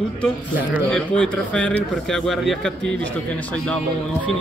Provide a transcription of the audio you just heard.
Tutto. E poi tre Fenrir perché a guerra di HT, visto che ne sidavo infinito.